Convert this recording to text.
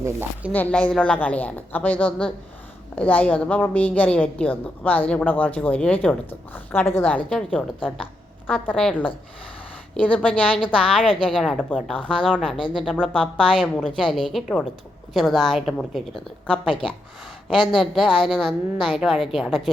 ഇന്നെല്ലാം ഇതിലുള്ള കളിയാണ്. അപ്പോൾ ഇതൊന്ന് ഇതായി വന്നപ്പോൾ നമ്മൾ മീൻകറി വറ്റി വന്നു. അപ്പോൾ അതിനും കൂടെ കുറച്ച് കോരി ഒഴിച്ച് കൊടുത്തു, കടുക് താളിച്ചൊഴിച്ച് കൊടുത്തു കേട്ടോ. അത്രയേ ഉള്ളൂ. ഇതിപ്പോൾ ഞാൻ ഇങ്ങ് താഴെ വെച്ചേക്കാണ് അടുപ്പ് കേട്ടോ, അതുകൊണ്ടാണ്. എന്നിട്ട് നമ്മൾ പപ്പായ മുറിച്ച് അതിലേക്ക് ഇട്ട് കൊടുത്തു, ചെറുതായിട്ട് മുറിച്ച് വെച്ചിരുന്നത് കപ്പയ്ക്ക. എന്നിട്ട് അതിനെ നന്നായിട്ട് വഴറ്റി അടച്ച്.